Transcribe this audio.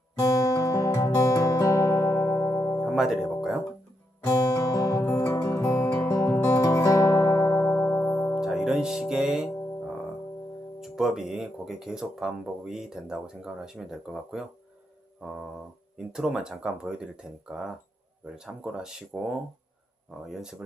한마디로 해볼까요? 자, 이런 식의 주법이 곡에 계속 반복이 된다고 생각을 하시면 될 것 같고요. 인트로만 잠깐 보여드릴 테니까 이걸 참고를 하시고 연습을.